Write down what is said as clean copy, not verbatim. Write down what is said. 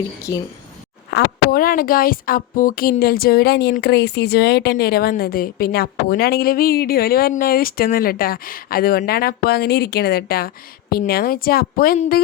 ഇരിക്കുകയാണ്. അപ്പോഴാണ് guys Appu Kinder ജോയുടെ അനിയൻ ക്രേസി ജോയ് ആയിട്ട് എന്റെ വരെ വന്നത്. പിന്നെ അപ്പൂനാണെങ്കിൽ വീഡിയോയിൽ വരുന്നത് ഇഷ്ടമൊന്നുമില്ല കേട്ടാ. അതുകൊണ്ടാണ് അപ്പു അങ്ങനെ ഇരിക്കണത് കേട്ടാ. പിന്നെയെന്ന് വെച്ചാൽ അപ്പു എന്ത്